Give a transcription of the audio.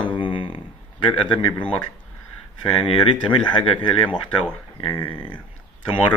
غير ادمي بالمرة. فيعني يا ريت تعملي حاجة كده ليها محتوى، يعني تمر.